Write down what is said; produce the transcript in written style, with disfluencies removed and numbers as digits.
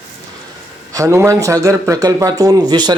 हनुमान सागर प्रकल्पातून विसर्ग.